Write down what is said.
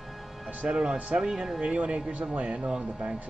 I settled on 1,781 acres of land along the banks